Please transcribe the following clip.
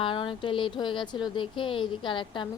আর অনেকটা লেট হয়ে গেছিলো দেখে এইদিকে আর একটা আমি।